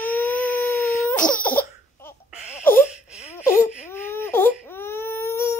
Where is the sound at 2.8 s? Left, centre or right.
Centre.